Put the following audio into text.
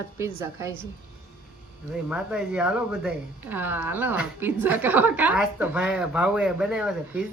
Pizza ખાય છે. ભાઈ માતાજી, હાલો બધાય. હા, હાલો પિઝા ખાવા કા. આજ તો ભાઈ ભાવે બનાવ્યો છે.